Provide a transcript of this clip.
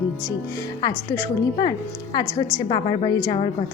নিচ্ছি। আজ তো শনিবার, আজ হচ্ছে বাবার বাড়ি যাওয়ার কথা।